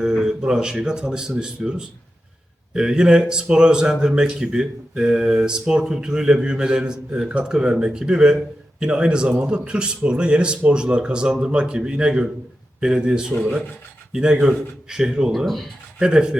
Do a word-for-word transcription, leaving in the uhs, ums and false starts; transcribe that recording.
Branşıyla tanışsın istiyoruz. E, yine spora özendirmek gibi, e, spor kültürüyle büyümelerine e, katkı vermek gibi ve yine aynı zamanda Türk sporuna yeni sporcular kazandırmak gibi İnegöl Belediyesi olarak, İnegöl şehri olarak hedeflerimiz.